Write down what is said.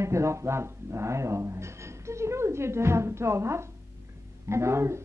Get up that, aye, all right. Did you know that you had to have a tall hat? No.